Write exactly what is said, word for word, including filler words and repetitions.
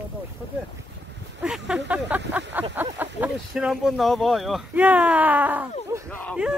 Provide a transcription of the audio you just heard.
오늘 신 한번 나와봐. 야. 야. 야.